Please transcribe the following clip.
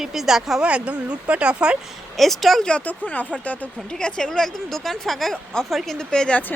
Piece দেখাবো, একদম লুটপাট অফার, স্টক যতক্ষণ অফার ততক্ষণ, ঠিক আছে? এগুলো একদম দোকান ফাঁকা অফার কিন্তু পেয়ে যাচ্ছেন।